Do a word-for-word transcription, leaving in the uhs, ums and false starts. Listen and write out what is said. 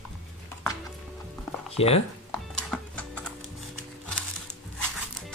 Here.